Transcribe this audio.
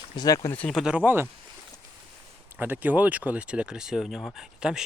Не знаю, як вони це не подарували. А такі голочкою листі, де красиві в нього. І там ще.